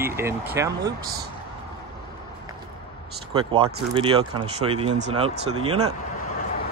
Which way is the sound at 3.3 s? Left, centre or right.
Centre.